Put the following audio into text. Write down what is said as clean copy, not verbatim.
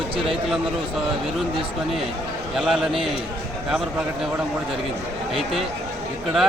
వచ్చి రైతులందరూ ఎరువును తీసుకొని వెళ్ళాలని పేపర్ ప్రకటన ఇవ్వడం కూడా జరిగింది. అయితే ఇక్కడ